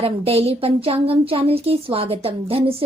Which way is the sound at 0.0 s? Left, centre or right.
Right.